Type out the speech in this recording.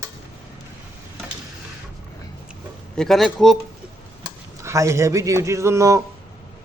এখানে খুব high heavy ডিউটির জন্য।